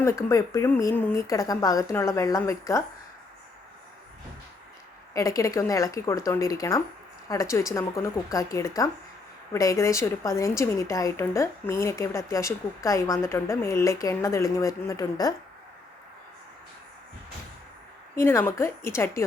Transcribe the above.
വെക്കുമ്പോൾ എപ്പോഴും മീൻ മുങ്ങിക്കിടക്കാൻ പാകത്തിനുള്ള വെള്ളം വെക്കുക. ഇടയ്ക്കിടയ്ക്കൊന്ന് ഇളക്കി കൊടുത്തോണ്ടിരിക്കണം. അടച്ചു വെച്ച് നമുക്കൊന്ന് കുക്കാക്കിയെടുക്കാം. ഇവിടെ ഏകദേശം ഒരു 15 മിനിറ്റ് ആയിട്ടുണ്ട്. മീനൊക്കെ ഇവിടെ അത്യാവശ്യം കുക്കായി വന്നിട്ടുണ്ട്. മേളിലേക്ക് എണ്ണ തെളിഞ്ഞ് വരുന്നിട്ടുണ്ട്. ഇനി നമുക്ക് ഈ ചട്ടി